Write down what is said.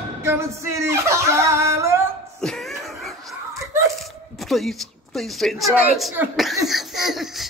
Gonna sit in silence. Please, please sit in silence.